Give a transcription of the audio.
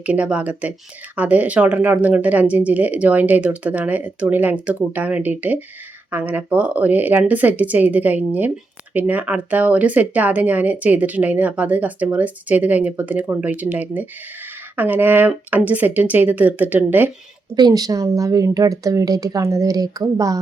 നെക്കിന്റെ ഭാഗത്ത് അത് ഷോൾഡറിന്റെ അവിടെ നിന്ന് ഇങ്ങോട്ട് ഒരു 5 ഇഞ്ചിൽ ജോയിന്റ് ചെയ്ത് കൊടുത്തതാണ്, തുണി ലെങ്ത്ത് കൂട്ടാൻ വേണ്ടിയിട്ട്. അങ്ങനെ അപ്പോൾ ഒരു 2 സെറ്റ് ചെയ്ത് കഴിഞ്ഞ് പിന്നെ അടുത്ത ഒരു സെറ്റ് ആദ്യം ഞാൻ ചെയ്തിട്ടുണ്ടായിരുന്നു. അപ്പോൾ അത് കസ്റ്റമർ സ്റ്റിച്ച് ചെയ്ത് കഴിഞ്ഞപ്പോഴത്തേന് കൊണ്ടുപോയിട്ടുണ്ടായിരുന്നു. അങ്ങനെ 5 സെറ്റും ചെയ്ത് തീർത്തിട്ടുണ്ട്. അപ്പോൾ ഇൻഷാ അള്ളാ വീണ്ടും അടുത്ത വീഡിയോ ആയിട്ട് കാണുന്നത് വരേക്കും.